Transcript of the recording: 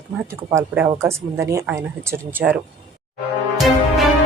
ఆత్మహత్యకు పాల్పడే అవకాశం ఉందని ఆయన హెచ్చరించారు.